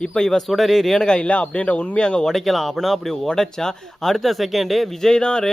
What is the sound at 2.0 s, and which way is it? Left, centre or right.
Speech, left.